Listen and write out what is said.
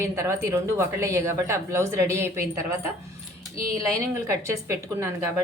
తర్వాత ఈ రెండు ఒకళ్ళయ్యాయి కాబట్టి ఆ బ్లౌజ్ రెడీ అయిపోయిన తర్వాత ఈ లైనింగ్లు కట్ చేసి పెట్టుకున్నాను కాబట్టి.